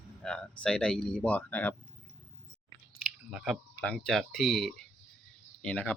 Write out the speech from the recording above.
ใส่ได้อีหลีบ่นะครับ นะครับ หลังจากที่ นี่นะครับ